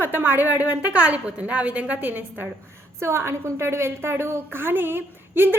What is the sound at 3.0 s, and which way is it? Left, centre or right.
A woman's voice, right.